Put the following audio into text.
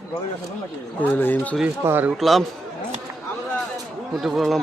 এই হলো হিমছড়ি পাহাড়ে উঠলাম, উঠে পড়লাম।